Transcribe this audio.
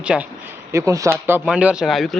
59 top मांडीवरच्या गाय विक्री.